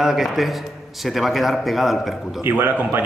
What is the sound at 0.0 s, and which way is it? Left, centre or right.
A man's voice, centre.